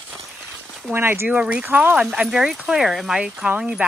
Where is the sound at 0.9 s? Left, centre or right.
Right.